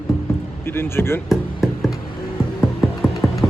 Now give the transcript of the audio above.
Birinci gün.